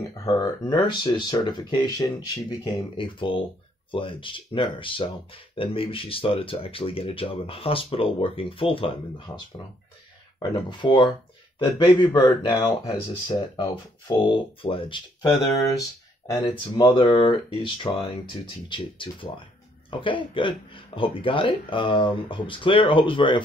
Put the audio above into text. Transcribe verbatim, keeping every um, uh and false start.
Her nurse's certification, she became a full-fledged nurse. So then maybe she started to actually get a job in a hospital, working full-time in the hospital. All right, number four, that baby bird now has a set of full-fledged feathers, and its mother is trying to teach it to fly. Okay, good. I hope you got it. Um, I hope it's clear. I hope it's very